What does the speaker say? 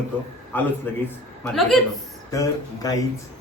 होतो, आलोच लगेच मार्केटला लगेच? जाऊन. तर गाईज.